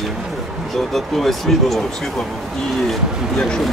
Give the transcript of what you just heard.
Додаткове світло. Доступ світла був. І якщо